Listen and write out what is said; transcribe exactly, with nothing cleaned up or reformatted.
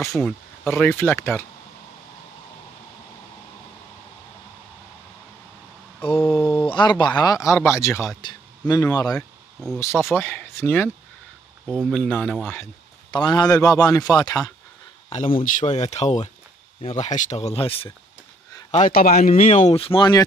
تعرفون ال reflector. وأربعة أربع جهات من ورا وصفح اثنين ومن هنا واحد. طبعا هذا الباب أنا فاتحة على مود شوية هوا، يعني راح اشتغل هسه. هاي طبعا مية وثمانية.